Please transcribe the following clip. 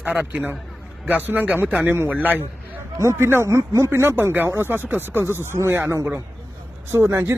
Arab kenan. Ga sunan, ga mutane mu. Wallahi mun fi nan banga, waɗansu sukan zo su sumaye a nan gurin. So Nigeria.